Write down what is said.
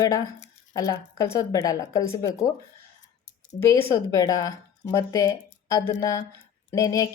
ಬೇಡ ಅಲ್ಲ, ಕಲಸೋದು ಬೇಡ ಅಲ್ಲ, ಕಲಸಬೇಕು. ಬೇಯಿಸೋದು ಬೇಡ, ಮತ್ತು ಅದನ್ನು ನೆನೆಯೋಕ್ಕೆ.